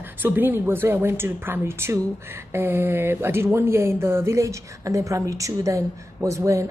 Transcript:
So Benin was where I went to primary 2. I did 1 year in the village, and then primary 2 then was when